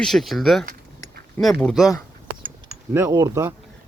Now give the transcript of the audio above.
Bir şekilde ne burada ne orada.